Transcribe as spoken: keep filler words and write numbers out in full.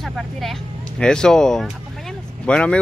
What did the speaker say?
A partir allá. Eso. Acompáñame. Bueno, amigos.